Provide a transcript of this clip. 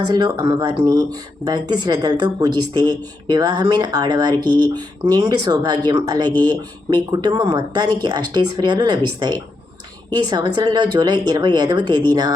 మాసంలో అమ్మవారిని భక్తి శ్రద్ధలతో పూజిస్తే వివాహమైన ఆడవారికి నిండు సౌభాగ్యం, అలాగే మీ కుటుంబం మొత్తానికి అష్టైశ్వర్యాలు లభిస్తాయి. ఈ సంవత్సరంలో జూలై 25వ తేదీన.